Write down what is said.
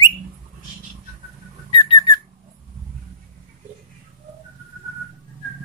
(no speech)